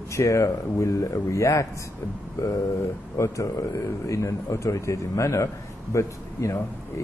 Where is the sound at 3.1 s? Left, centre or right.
Left.